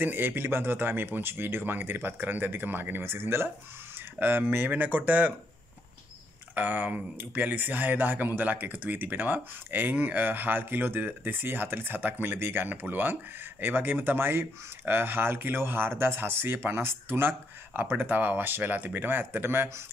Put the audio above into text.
ඉතින් ඒ පිළිබඳව තමයි මේ පුංචි වීඩියෝ එක මම ඉදිරිපත් කරන්නේ දැදිගම මගේ නිවසේ ඉඳලා. මේ වෙනකොට රුපියල් 26,000ක මුදලක් එකතු වී තිබෙනවා. එයින් හාල් කිලෝ 247ක් මිලදී ගන්න පුළුවන්. ඒ වගේම තමයි හාල් කිලෝ 4753ක් අපිට තව අවශ්‍ය වෙලා තිබෙනවා. ඇත්තටම.